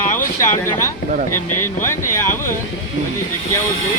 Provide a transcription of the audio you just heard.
આવે ચાર જણા. બરાબર. એ મેઇન હોય ને એ આવે, બધી જગ્યાઓ જોઈ.